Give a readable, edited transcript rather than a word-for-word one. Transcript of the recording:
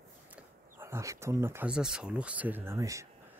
Алафтон напаза, солуқ сер намешавад.